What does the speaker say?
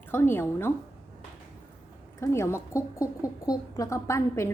ข้าวเหนียวเนาะ ข้าวเหนียวมาคลุกคลุกคลุกคลุกแล้วก็ปั้นเป็น